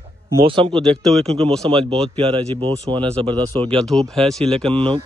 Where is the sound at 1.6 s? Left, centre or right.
Centre.